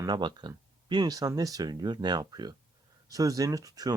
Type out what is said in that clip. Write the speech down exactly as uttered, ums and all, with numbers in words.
Bakın. Bir insan ne söylüyor, ne yapıyor? Sözlerini tutuyor.